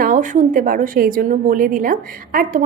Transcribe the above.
নাও শুনতে পারো, সেই জন্য বলে দিলাম। আর তোমার।